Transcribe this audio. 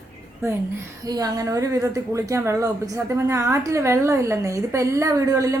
പിന്നെ ഈ അങ്ങനെ ഒരു വിധത്തിൽ കുളിക്കാൻ വെള്ളം ഒപ്പിച്ച്. സത്യം പറഞ്ഞാൽ ആറ്റിൽ വെള്ളമില്ലെന്നേ. ഇതിപ്പോൾ എല്ലാ വീടുകളിലും.